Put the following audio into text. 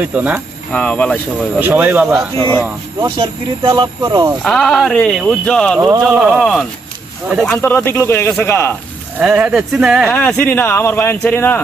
তো না? হ্যাঁ, বালা, সবাই ভালো। সবাই বালা। রসের পিরিতে লাভ করো। আরে উজ্জ্বল, উজ্জ্বল হন আন্তর্জাতিক লোক হয়ে গেছে গা। হ্যাঁ, দেখছি না। হ্যাঁ, চিনি না, আমার ভাই চিনি না।